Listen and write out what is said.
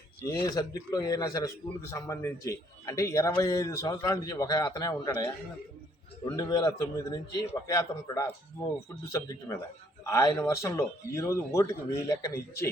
ఏ సబ్జెక్ట్లో అయినా సరే స్కూల్కి సంబంధించి అంటే 25 సంవత్సరాల నుంచి ఒక అతనే ఉంటాడా? 2009 నుంచి ఒకే అతను ఉంటాడా ఫుడ్ సబ్జెక్ట్ మీద? ఆయన వర్షంలో ఈరోజు ఓటుకు 1000 లెక్కన ఇచ్చి.